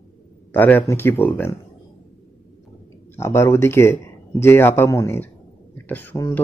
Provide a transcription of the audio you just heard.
তারে আপনি কি বলবেন? আবার ওদিকে যে আপামনির একটা সুন্দর।